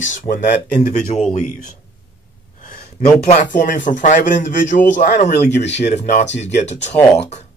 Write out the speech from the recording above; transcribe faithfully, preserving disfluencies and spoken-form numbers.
When that individual leaves. No platforming for private individuals. I don't really give a shit if Nazis get to talk.